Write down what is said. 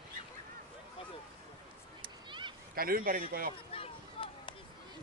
Käänny ympäri Niko jo.